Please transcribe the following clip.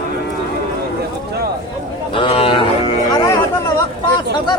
2500।